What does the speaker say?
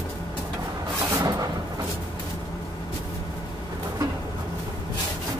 (no speech)